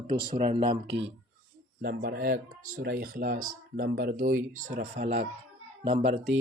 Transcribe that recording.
সূরার নাম কি? নাম্বার 1 সূরা ইখলাস, নাম্বার 2 সূরা ফালাক, নাম্বার 3।